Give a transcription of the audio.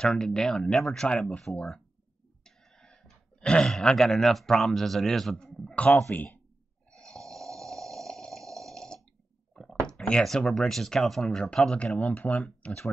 Turned it down. Never tried it before. I got enough problems as it is with coffee. Yeah, Silver Britches, California was Republican at one point. That's where